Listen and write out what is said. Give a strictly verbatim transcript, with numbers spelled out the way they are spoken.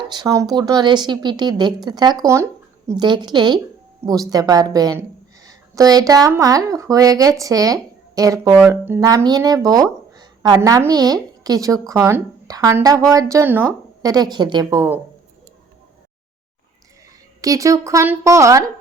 সম্পূর্ণ রেসিপিটি দেখতে থাকুন, দেখলেই বুঝতে পারবেন। তো এটা আমার হয়ে গেছে। এরপর নামিয়ে নেব আর নামিয়ে কিছুক্ষণ ঠান্ডা হওয়ার জন্য রেখে দেব। কিছুক্ষণ পর।